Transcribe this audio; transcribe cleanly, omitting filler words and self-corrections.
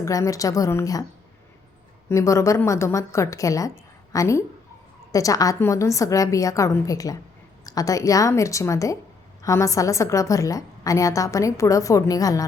सगळ्या मिरच्या भरून घ्या. मी बरोबर मधोमध कट केल्यात आणि त्याच्या आतमधून सगळ्या बिया काढून फेकल्या. आता या मिरचीमध्ये हा मसाला सगळा भरला आहे आणि आता आपण एक पुढं फोडणी घालणार.